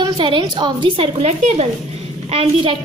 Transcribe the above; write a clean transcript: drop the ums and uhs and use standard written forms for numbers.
Circumference of the circular table, and the